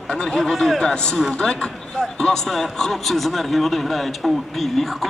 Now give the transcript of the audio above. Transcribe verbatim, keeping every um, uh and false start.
Енергії води та Сілдек. Власне, хлопці з енергії води грають у білих.